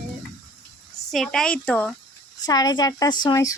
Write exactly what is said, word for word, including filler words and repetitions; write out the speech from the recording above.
সেটাই তো, সাড়ে চারটার সময়।